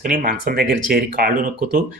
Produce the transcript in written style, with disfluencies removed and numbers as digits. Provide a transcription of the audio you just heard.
మంచం దగ్గర చేరి కాళ్ళు నొక్కుతూ.